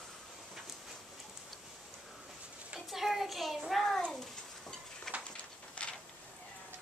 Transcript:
It's a hurricane, run!